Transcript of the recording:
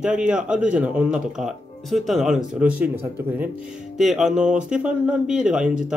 タリア・アルジェの女とか、そういったのあるんですよ、ロッシーニの作曲でね。で、ステファン・ランビールが演じた